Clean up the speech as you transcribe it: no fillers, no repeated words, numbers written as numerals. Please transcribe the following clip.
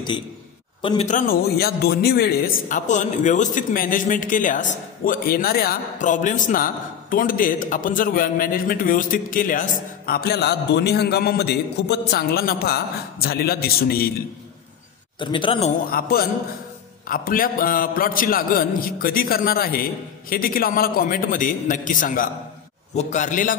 पण मित्रांनो, या दोन्ही वेळेस आपण व्यवस्थित मॅनेजमेंट केल्यास व येणाऱ्या प्रॉब्लेम्सना तोंड देत आपण जर मॅनेजमेंट व्यवस्थित केल्यास आपल्याला दोन्ही हंगामामध्ये खूपच चांगला नफा झालेला दिसून येईल. तर मित्रांनो, आपण आपल्या प्लॉटची लागण ही कधी करणार आहे हे देखील आम्हाला कॉमेंटमध्ये नक्की सांगा व कारली.